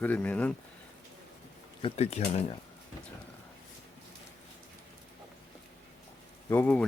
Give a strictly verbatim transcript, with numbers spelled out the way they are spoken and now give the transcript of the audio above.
그러면은 어떻게 하느냐. 자, 요 부분.